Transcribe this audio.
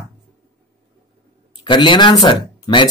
कर लिया ना आंसर? मैच।